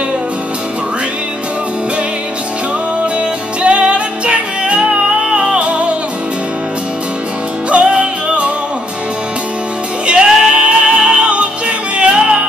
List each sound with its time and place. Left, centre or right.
3.6 s music: right
7.7 s music: right
10.0 s music: right